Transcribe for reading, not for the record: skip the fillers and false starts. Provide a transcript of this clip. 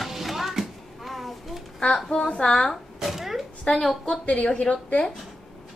あ、ポンさん、下に落っこってるよ、拾って。